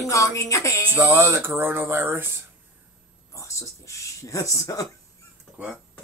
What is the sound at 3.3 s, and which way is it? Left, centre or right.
Speech, left.